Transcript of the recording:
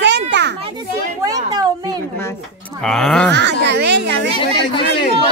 60. Más de 50 o menos. Más. Ah. Ya ve, ya ve.